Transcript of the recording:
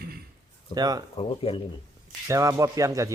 แต่ว่า ข้อยบ่เปลี่ยนเลย แต่ว่าบ่เปลี่ยนก็สิ